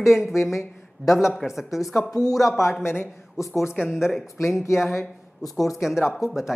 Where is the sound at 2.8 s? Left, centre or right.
Left.